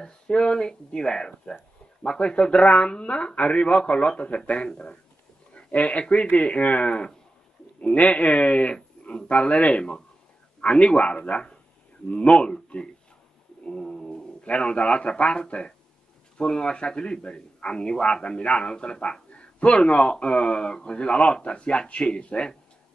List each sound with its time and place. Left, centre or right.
0.0 s a man's voice: left
13.7 s a sound: left
14.4 s a man's voice: left